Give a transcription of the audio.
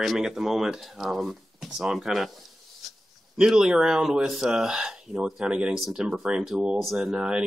Framing at the moment, so I'm kind of noodling around with, you know, with kind of getting some timber frame tools and